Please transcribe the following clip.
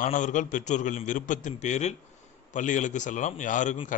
மாணவர்கள் பெற்றோர்களின் விருப்பத்தின் பேரில் பள்ளிகளுக்கு செல்லலாம். யாருக்கும்.